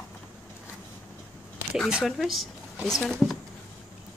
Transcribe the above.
Take this one first. This one first.